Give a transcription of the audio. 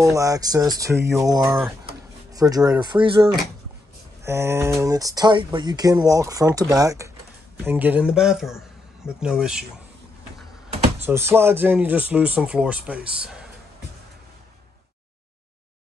Full access to your refrigerator freezer, and it's tight, but you can walk front to back and get in the bathroom with no issue. So slides in, you just lose some floor space.